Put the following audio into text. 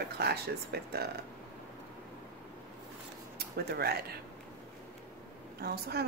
It clashes with the red. I also have